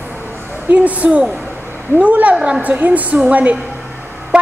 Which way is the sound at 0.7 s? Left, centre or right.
Right.